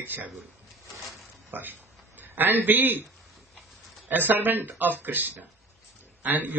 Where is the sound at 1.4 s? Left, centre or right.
Right.